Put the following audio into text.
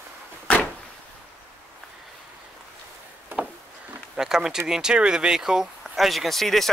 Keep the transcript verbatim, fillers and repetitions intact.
Now coming to the interior of the vehicle, as you can see, this